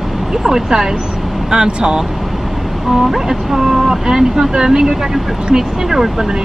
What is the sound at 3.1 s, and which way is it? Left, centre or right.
Speech, centre.